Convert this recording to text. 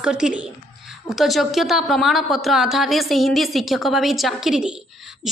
କରିଥିଲେ। ଉକ୍ତ ଯୋଗ୍ୟତା ପ୍ରମାଣପତ୍ର ଆଧାରରେ ସେ ହିନ୍ଦୀ ଶିକ୍ଷକ ଭାବେ ଚାକିରିରେ।